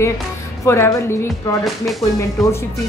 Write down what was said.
Forever living product में कोई mentorship fees.